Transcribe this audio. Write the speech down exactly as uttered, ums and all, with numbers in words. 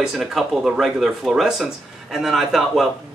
In a couple of the regular fluorescents, and then I thought, well,